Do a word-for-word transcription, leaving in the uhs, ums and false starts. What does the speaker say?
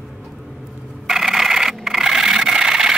(no speech)